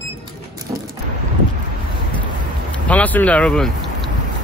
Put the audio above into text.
반갑습니다, 여러분.